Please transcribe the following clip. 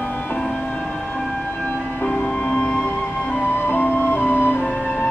(no speech)